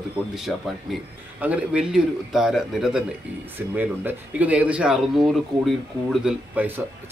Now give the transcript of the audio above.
ദിശ പാട്നി, അങ്ങനെ വലിയൊരു താരനിര തന്നെ ഈ സിനിമയിലുണ്ട്. എനിക്ക് ഏകദേശം 600 കോടിയിൽ കൂടുതൽ പൈസ.